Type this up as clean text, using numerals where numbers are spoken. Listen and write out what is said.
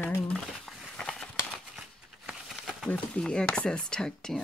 With the excess tucked in.